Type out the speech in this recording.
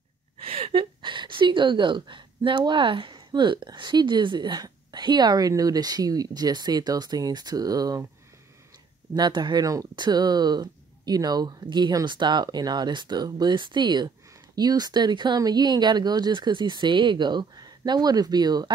She gonna go. Now why? Look, he already knew that she just said those things to not to hurt him, to, you know, get him to stop and all that stuff. But still, you study coming, you ain't gotta go just because he said go. Now what if Bill?